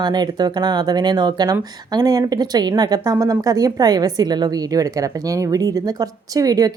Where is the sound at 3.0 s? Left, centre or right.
Right.